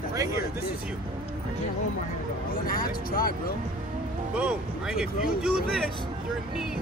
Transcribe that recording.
Right here, this is you. I can't hold my hand up. You're gonna have to try, bro. Boom. Right? If you do this, your knee.